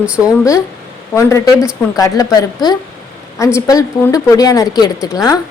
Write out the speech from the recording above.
சோம்பு, 1.5 table spoon கடலைப்பருப்பு, 5 பல் பூண்டு பொடியாக நறுக்கி எடுத்துக்கலாம்.